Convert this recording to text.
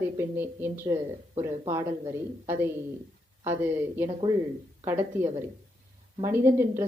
பெண்ணே என்று ஒரு பாடல் வரி, அது எனக்குள் கடத்திய வரி. மனிதன் என்ற.